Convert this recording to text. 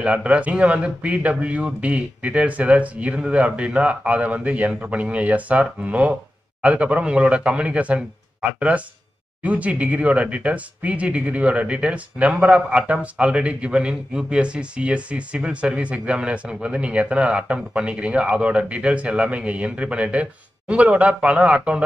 Address. நீங்கள் வந்து PWD details ஏதாச்சும் இருந்தது அப்படின்னா அதை வந்து என்டர் பண்ணிக்கங்க, S R no. அதுக்கப்புறம் உங்களோட communication address, UG டிகிரியோட details, PG டிகிரியோட details, number of attempts already given in UPSC CSE civil service எக்ஸாமினேஷனுக்கு வந்து நீங்கள் எத்தனை அட்டம் பண்ணிக்கிறீங்க அதோட டீடைல்ஸ் எல்லாமே இங்கே என்ட்ரி பண்ணிட்டு உங்களோட பண அக்கௌண்ட்.